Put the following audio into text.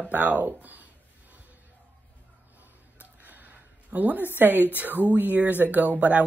About, I want to say 2 years ago, but I